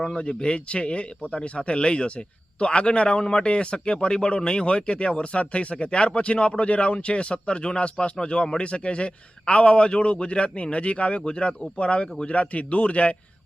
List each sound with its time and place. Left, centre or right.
0.2 s a man's voice: left